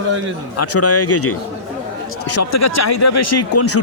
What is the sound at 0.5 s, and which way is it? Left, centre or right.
Speech, left.